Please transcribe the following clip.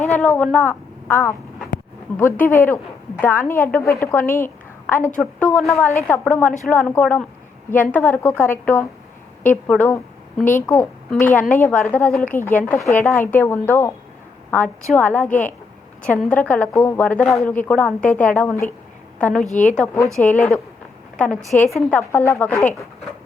ఆయనలో ఉన్న ఆ బుద్ధి వేరు. దాన్ని అడ్డు పెట్టుకొని ఆయన చుట్టూ ఉన్న వాళ్ళని తప్పుడు మనుషులు అనుకోవడం ఎంతవరకు కరెక్టు? ఇప్పుడు నీకు మీ అన్నయ్య వరదరాజులకి ఎంత తేడా అయితే ఉందో అచ్చు అలాగే చంద్రకళకు వరదరాజులకి కూడా అంతే తేడా ఉంది. తను ఏ తప్పు చేయలేదు. తను చేసిన తప్పల్లా ఒకటే.